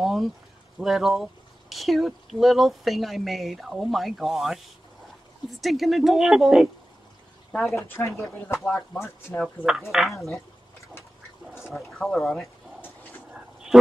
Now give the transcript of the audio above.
Own little cute little thing I made. Oh my gosh. It's stinking adorable. Now I got to try and get rid of the black marks now because I did iron it. Or color on it.